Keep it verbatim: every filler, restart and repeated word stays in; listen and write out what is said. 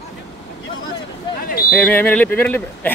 Mire, mire, mire, Lipe, mire, Lipe.